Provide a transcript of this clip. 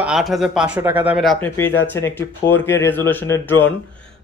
8,500 টাকা দামের আপনি পেয়ে যাচ্ছেন একটি 4K রেজুলেশনের ড্রোন।